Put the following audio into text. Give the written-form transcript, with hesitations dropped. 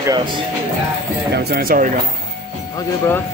Guys. It's already gone. All good, bro.